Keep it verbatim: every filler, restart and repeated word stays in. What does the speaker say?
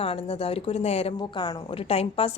കാണുന്നത്? അവർക്കൊരു നേരം പോക്കാണോ, ഒരു ടൈം പാസ്?